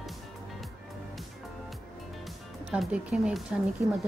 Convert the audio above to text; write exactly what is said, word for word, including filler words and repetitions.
आप देखें, मैं एक छन्नी की मदद।